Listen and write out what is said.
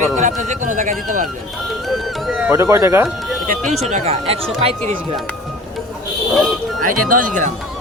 বের করে আপনি যে কোনো জায়গায় দিতে পারবেন। ওইটা কয় টাকা? এটা 300 টাকা, 135 গ্রাম। আর এটা 10 গ্রাম।